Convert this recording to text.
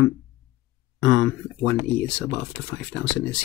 1E is above the 5,000 is